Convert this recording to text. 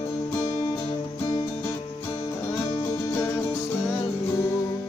Aku kan selalu.